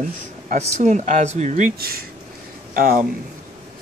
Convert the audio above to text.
As soon as we reach